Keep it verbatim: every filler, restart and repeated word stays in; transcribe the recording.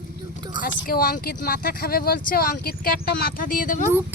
আজকে অঙ্কিত মাথা খাবে বলছে, অঙ্কিতকে একটা মাথা দিয়ে দেবো।